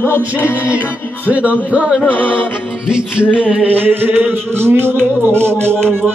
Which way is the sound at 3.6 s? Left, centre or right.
Right.